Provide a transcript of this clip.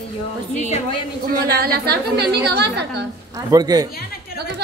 Pues sí. Como la salsa, mi amiga va a sacar. ¿Por qué?